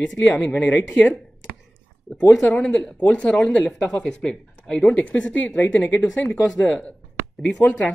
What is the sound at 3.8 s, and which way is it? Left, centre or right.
Speech, centre.